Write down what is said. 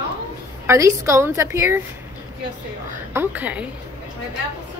Are these scones up here? Yes, they are. Okay. I have apple.